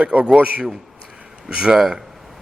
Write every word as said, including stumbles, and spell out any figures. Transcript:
Ogłosił, że